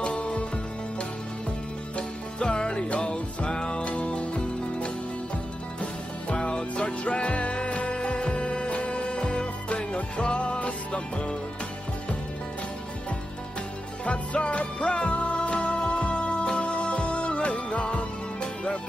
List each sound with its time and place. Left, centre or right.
0.0 s music: left
2.0 s music: left
3.8 s music: left
7.9 s music: left
9.2 s music: left
9.7 s music: left
14.0 s music: left
18.4 s music: left